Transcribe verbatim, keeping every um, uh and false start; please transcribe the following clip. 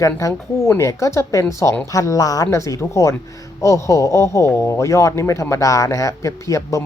กันทั้งคู่เนี่ยก็จะเป็น สองพัน ล้านนะสิทุกคน โอ้โห โอ้โห ยอดนี่ไม่ธรรมดานะฮะ เพียบเพียบเ